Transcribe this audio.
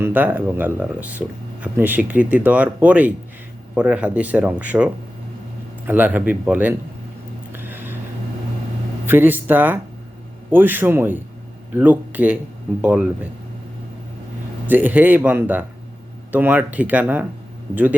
বান্দা এবং আল্লাহর রসুল। আপনি স্বীকৃতি দেওয়ার পরেই পরের হাদিসের অংশ আল্লাহর হাবিব বলেন, ফেরেশতা ওই সময় লোককে বলবে যে হে বান্দা, তোমার ঠিকানা যদি